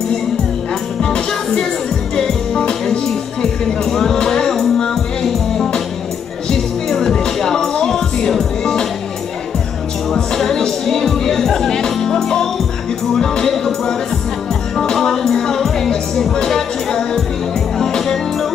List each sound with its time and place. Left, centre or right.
1.0 s music: centre
3.8 s music: centre
10.3 s music: centre
15.0 s music: centre